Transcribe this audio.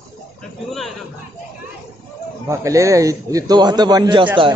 भकले इथं वाहतं पाणी जास्त आहे.